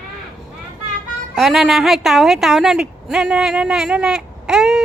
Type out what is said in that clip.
เออนั่นนะให้เตาให้เตานั่นดินั่นนั่นนั่นนั่นนั่นเออ